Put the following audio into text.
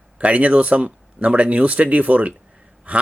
കഴിഞ്ഞ ദിവസം നമ്മുടെ ന്യൂസ് 24-ൽ.